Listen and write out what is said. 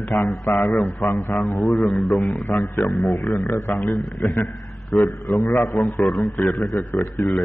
ทางตาเรื่องฟังทางหูเรื่องดมทางจมูกเรื่องและทางลิ้น เกิดหลงรักหลงโกรธหลงเกลียดแล้วก็เกิดกิเล